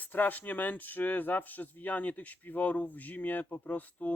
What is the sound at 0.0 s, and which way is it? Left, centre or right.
Speech, left.